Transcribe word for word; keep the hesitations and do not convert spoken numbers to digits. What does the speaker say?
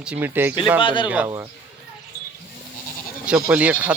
मिठी आहे की बांधून घ्यावं. चप्पल एक हात.